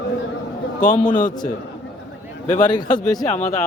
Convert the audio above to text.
কম মনে হচ্ছে, ব্যাপারীর কাছ বেশি, আমাদের।